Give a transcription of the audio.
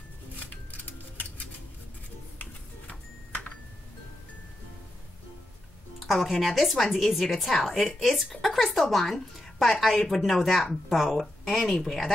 Oh, okay, now this one's easier to tell. It is a crystal one, but I would know that bow anywhere.